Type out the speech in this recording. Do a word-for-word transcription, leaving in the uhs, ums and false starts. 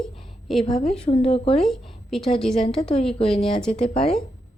এভাবে সুন্দর করেই পিঠার ডিজাইনটা তৈরি করে নেওয়া যেতে পারে।